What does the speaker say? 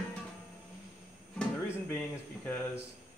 And the reason being is because